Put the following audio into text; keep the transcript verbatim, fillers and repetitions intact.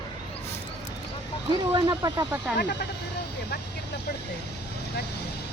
फिरव ना पटापटा. पटापटा फिरवते, बाकी किरला पडतंय. बाकी.